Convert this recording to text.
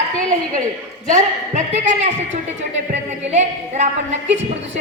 तेलही गळे. जर प्रत्येकाने असे छोटे छोटे प्रयत्न केले तर आपण नक्कीच प्रदूषण.